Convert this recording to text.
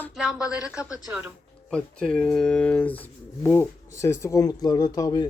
Lambaları kapatıyorum. Bu sesli komutlarda tabi.